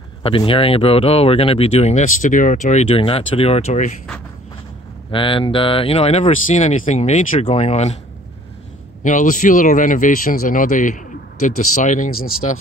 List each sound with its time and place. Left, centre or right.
0.2 s speech: left
5.1 s speech: left
9.0 s speech: left
12.2 s speech: left